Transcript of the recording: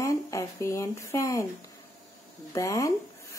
F-A-N, fan, ban.